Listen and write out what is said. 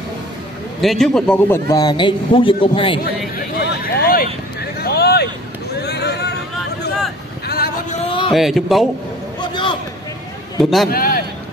Ngay trước vạch của mình và ngay khu vực cột 2. Ê, Trung Tú, Đình Anh.